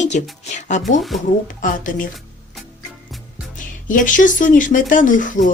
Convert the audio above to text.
Або груп атомів. Якщо суміш метану і хлору